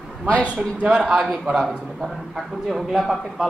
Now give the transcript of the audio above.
মায়ের শরীর যাওয়ার আগে করা হয়েছিল, কারণ ঠাকুর যে হোগলা পাকের।